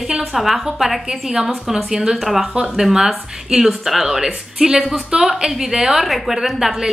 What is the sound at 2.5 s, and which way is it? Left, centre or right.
A woman's voice, right.